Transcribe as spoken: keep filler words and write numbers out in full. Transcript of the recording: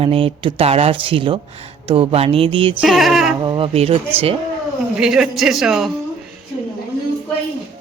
মানে একটু তাড়া ছিল, তো বানিয়ে দিয়েছি। এবার মা বাবা বেরোচ্ছে। বেরোচ্ছে সব।